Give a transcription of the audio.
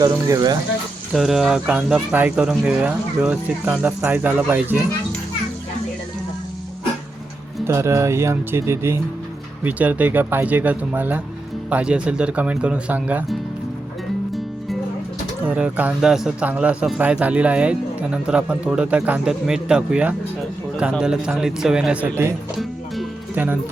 करून घेऊया. तर कांदा फ्राय करून घेऊया. व्यवस्थित कांदा फ्राय झाला पाहिजे. तर ही आमची दीदी विचारते का पाहिजे का तुम्हाला, पाहिजे असेल तर कमेंट करून सांगा. तर कांदा असं चांगला असा फ्राय झालेला आहे. त्यानंतर आपण थोडं त्या कांद्यात मीठ टाकूया, कांद्याला चांगली चव येण्यासाठी. त्यानंतर.